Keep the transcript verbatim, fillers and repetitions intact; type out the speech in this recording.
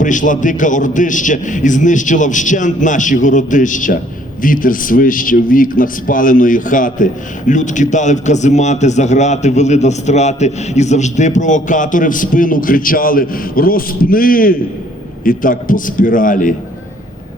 Прийшла дика ордище і знищила вщент наші городища. Вітер свище в вікнах спаленої хати, люд кидали в каземати за грати, вели на страти, і завжди провокатори в спину кричали: «Розпни!» І так по спіралі.